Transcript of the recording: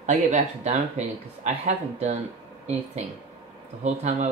I get back to diamond painting because I haven't done anything the whole time I